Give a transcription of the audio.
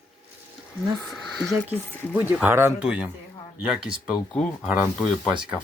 У нас якість будь-якої Гарантуємо. продукції гарна. Якість пилку гарантує пасіка.